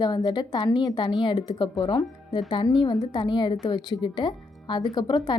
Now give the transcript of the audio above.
இதை வந்துட்டு தண்ணியை தனியாக எடுத்துக்க போகிறோம். இந்த தண்ணி வந்து தனியாக எடுத்து வச்சுக்கிட்டு அதுக்கப்புறம்.